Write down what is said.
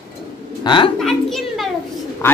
হ্যাঁ?